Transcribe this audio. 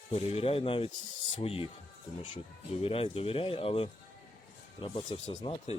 Перевіряй навіть своїх, тому що довіряй, довіряй, але треба це все знати.